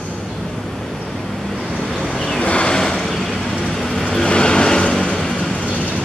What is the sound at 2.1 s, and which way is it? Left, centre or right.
Vehicle, centre.